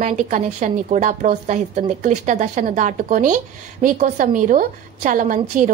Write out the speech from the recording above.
Romantic connection ని కూడా ప్రోత్సహిస్తుంది. క్లిష్ట దశను దాటుకొని మీకోసం మీరు చాలా మంచి.